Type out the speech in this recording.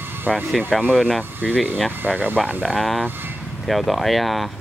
Và xin cảm ơn quý vị nhé và các bạn đã theo dõi.